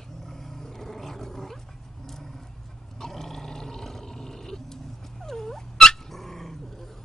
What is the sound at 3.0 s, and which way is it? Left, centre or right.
Roar, centre.